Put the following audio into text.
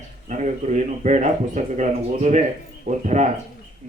ನನಗಂಕರು ಏನು ಬೇಡ, ಪುಸ್ತಕಗಳನ್ನು ಓದೋದೇ ಒಂಥರ.